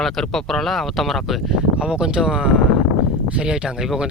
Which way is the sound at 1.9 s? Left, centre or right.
Centre.